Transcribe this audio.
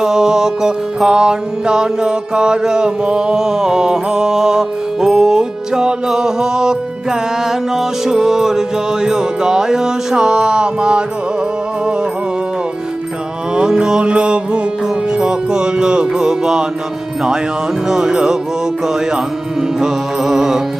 খণ্ডন কর মোহ। উজ্জ্বল হোক জ্ঞান সূর্য উদয় সমারোহ। প্রাণ লবুক সকল ভুবন, নয়ন লবুক অন্ধ।